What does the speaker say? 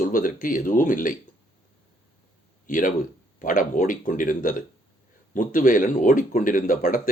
சொல்வதற்கு எதுவும் இல்லை. இரவு படம் ஓடிக்கொண்டிருந்தது. முத்துவேலன் ஓடிக்கொண்டிருந்த படத்தை